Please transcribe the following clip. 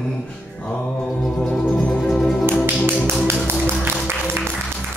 On.